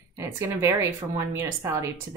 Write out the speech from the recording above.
And it's going to vary from one municipality to the